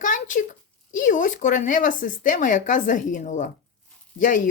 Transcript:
Канчик і ось коренева система, яка загинула. Я її